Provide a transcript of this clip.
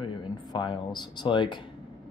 In files. So like.